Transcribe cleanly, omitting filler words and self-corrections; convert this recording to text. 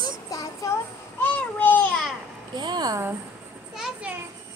That's everywhere. Yeah. Desert.